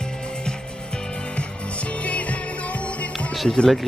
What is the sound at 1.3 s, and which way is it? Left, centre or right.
Music, left.